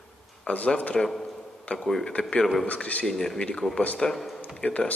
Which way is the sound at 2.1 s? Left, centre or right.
Left.